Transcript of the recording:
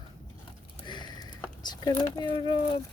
Çıkaramıyorum.